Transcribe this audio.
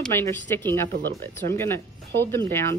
Mine are sticking up a little bit, so I'm going to hold them down.